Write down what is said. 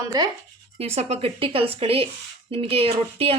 ಅಂದರೆ ನೀವು ಸ್ವಲ್ಪ ಗಟ್ಟಿ ಕಲಿಸ್ಕೊಳ್ಳಿ. ನಿಮಗೆ ರೊಟ್ಟಿ.